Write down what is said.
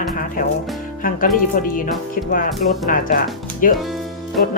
นะคะ แถวฮังการีพอดีเนาะคิดว่ารถน่าจะเยอะ รถ